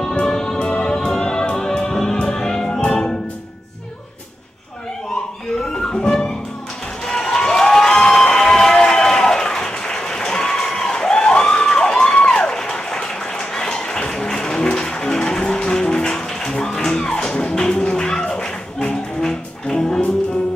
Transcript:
One, I love you.